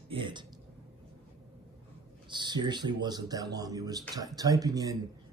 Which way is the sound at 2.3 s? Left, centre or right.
Centre.